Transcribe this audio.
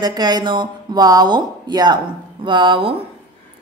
ഏതൊക്കെയായിരുന്നു? വാവും യാവും, വാവും.